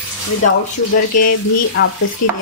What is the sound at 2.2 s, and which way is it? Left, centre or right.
Speech, left.